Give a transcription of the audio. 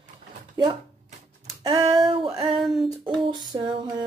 Yeah. Oh, and also I